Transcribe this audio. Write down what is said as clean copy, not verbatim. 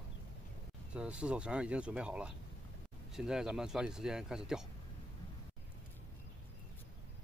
这四手绳已经准备好了，现在咱们抓紧时间开始钓。